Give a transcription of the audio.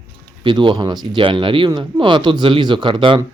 Підлога у нас ідеально рівна. Ну а тут залізо, кардан.